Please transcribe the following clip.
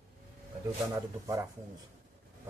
Cadê o danado do parafuso?